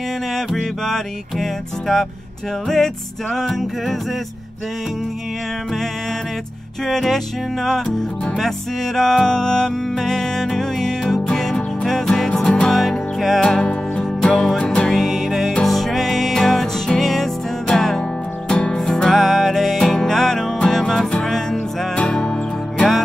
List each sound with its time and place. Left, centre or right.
0.3 s music: centre
6.9 s music: centre
14.6 s music: left
14.9 s music: centre
18.5 s music: left
18.8 s music: centre
22.1 s music: centre